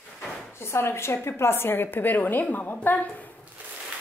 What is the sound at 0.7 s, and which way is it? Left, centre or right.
A woman's voice, left.